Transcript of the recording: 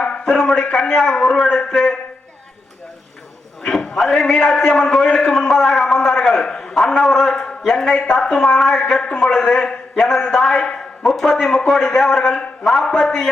திருமுடி கன்னியாக உருவெடுத்து மதுரை மீனாட்சி அம்மன் கோயிலுக்கு முன்பதாக அமர்ந்தார்கள். அன்னவர் என்னை தத்துமானாக கேட்கும் பொழுது எனது தாய் 30 முக்கோடி தேவர்கள் 40.